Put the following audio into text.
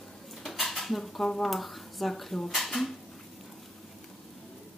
На рукавах заклепки.